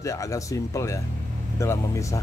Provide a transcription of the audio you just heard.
Ya, agar simple ya dalam memisahkan.